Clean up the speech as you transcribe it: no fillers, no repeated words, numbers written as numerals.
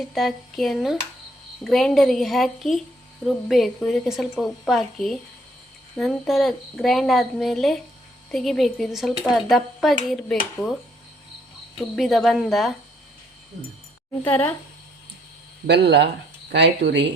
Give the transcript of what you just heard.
ಅಕ್ಕಿಯನ್ನು ಗ್ರೈಂಡರಿಗೆ ಹಾಕಿ ರುಬ್ಬಬೇಕು. ಇದಕ್ಕೆ ಸ್ವಲ್ಪ ಉಪ್ಪು ಹಾಕಿ ನಂತರ ಗ್ರೈಂಡ್ ಆದಮೇಲೆ ತೆಗಿಬೇಕು. ಇದು ಸ್ವಲ್ಪ ದಪ್ಪಗೆ ಇರಬೇಕು ರುಬ್ಬಿದ ಬಂದ ನಂತರ. ಬೆಲ್ಲ, ಕಾಯಿ ತುರಿ.